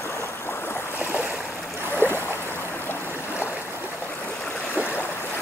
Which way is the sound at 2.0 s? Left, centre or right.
Left.